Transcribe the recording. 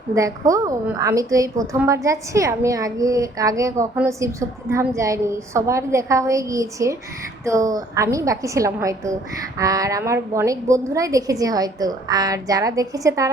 দেখো, আমি তো এই প্রথমবার যাচ্ছি। আমি আগে আগে কখনো শিবশক্তি ধাম যাইনি, সবার দেখা হয়ে গিয়েছে, তো আমি বাকি ছিলাম হয়তো, আর আমার অনেক বন্ধুরাই দেখেছে হয়তো, আর যারা দেখেছে তারা।